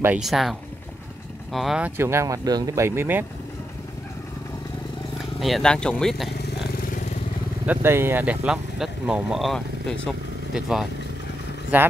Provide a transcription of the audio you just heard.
7 sào, có chiều ngang mặt đường tới 70 m. Hiện đang trồng mít này. Đất đây đẹp lắm, đất màu mỡ, tươi xốp tuyệt vời. Giá.